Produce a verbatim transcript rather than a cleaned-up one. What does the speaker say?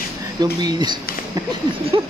Yung video.